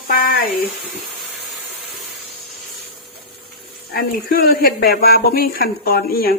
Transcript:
ไป อันนี้คือเฮ็ดแบบว่าบ่มีขั้นตอนอีหยัง